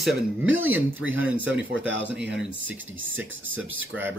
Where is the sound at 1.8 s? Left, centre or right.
Right.